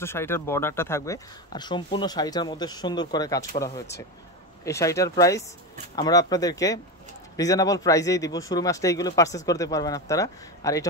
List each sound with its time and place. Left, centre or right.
0.0 s speech: centre